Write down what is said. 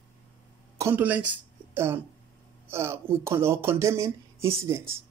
Condolence or condemning incidents.